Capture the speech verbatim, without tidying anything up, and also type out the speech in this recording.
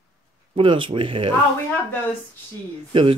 What else we have? Oh, we have those cheese. Yeah, the